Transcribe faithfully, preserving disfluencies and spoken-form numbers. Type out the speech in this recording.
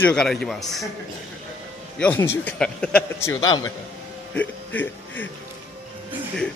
じゅうからいきます。よんじゅうから。中途半端や。